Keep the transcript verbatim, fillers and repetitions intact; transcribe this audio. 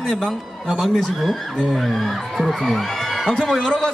네, 막, 아, 막내시고. 네, 그렇군요. 아무튼 뭐 여러 가지.